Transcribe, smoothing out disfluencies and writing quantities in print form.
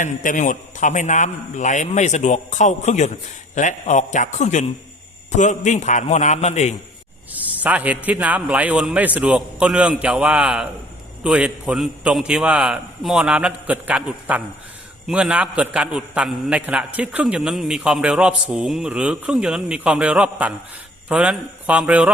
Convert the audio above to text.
นเต็มไปหมดทำให้น้ำไหลไม่สะดวกเข้าเครื่องยนต์ และออกจากเครื่องยนต์เพื่อวิ่งผ่านหม้อน้ำนั่นเอง สาเหตุที่น้ำไหลวนไม่สะดวกก็เนื่องจากว่าด้วยเหตุผลตรงที่ว่าหม้อน้ำนั้นเกิดการอุดตัน เมื่อน้ำเกิดการอุดตันในขณะที่เครื่องยนต์นั้นมีความเร็วรอบสูง หรือเครื่องยนต์นั้นมีความเร็วรอบต่ำเพราะฉะนั้นความเร็วรอบ